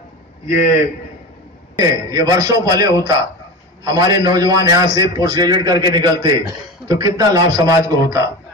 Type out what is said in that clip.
ये वर्षों पहले होता, हमारे नौजवान यहाँ से पोस्ट ग्रेजुएट करके निकलते तो कितना लाभ समाज को होता।